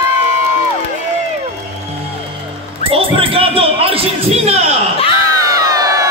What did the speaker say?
Obrigado, Argentina!